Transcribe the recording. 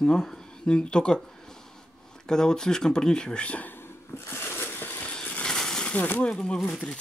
Но не только когда вот слишком принюхиваешься. Так, ну я думаю, выветрится.